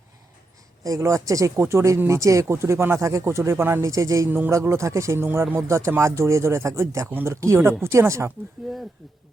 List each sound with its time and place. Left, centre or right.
0.9 s speech: right
4.3 s speech: right
4.5 s speech: right
5.2 s speech: right
5.6 s speech: right
7.1 s speech: right
7.3 s speech: right
8.6 s speech: centre